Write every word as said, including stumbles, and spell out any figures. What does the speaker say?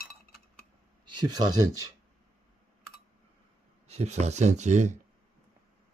십사 센티미터, 십사 센티미터.